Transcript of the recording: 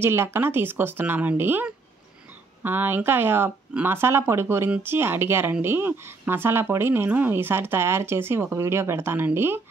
లెక్కన తీసుకొస్తున్నామండి. ఇంకా మసాలా పొడి గురించి అడిగారండి. మసాలా పొడి నేను ఈసారి తయారు చేసి ఒక వీడియో పెడతానండి.